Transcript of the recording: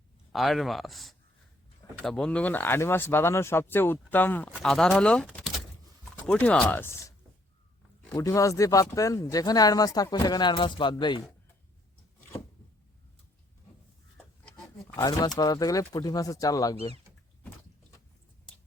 আড় মাছ। তা বন্ধুগণ, আড় মাছ বাঁধানোর সবচেয়ে উত্তম আধার হলো পুঁটি মাছ। পুঁটি মাছ দিয়ে পাতবেন, যেখানে আড় মাছ থাকবে সেখানে আড় মাছ পাতবেই। আড় মাছ পাতাতে গেলে পুঁটি মাছের চাল লাগবে।